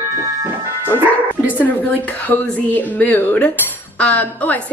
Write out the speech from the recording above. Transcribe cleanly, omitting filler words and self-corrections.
I'm just in a really cozy mood. Oh, I